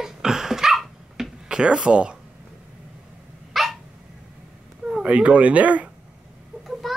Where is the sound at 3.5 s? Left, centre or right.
Centre.